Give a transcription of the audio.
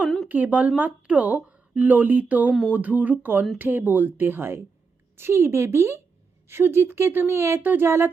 কেবলমাত্র ললিত মধুর কণ্ঠে বলতে হয়, ছি বেবি, সুজিতকে তুমি এত জ্বালা।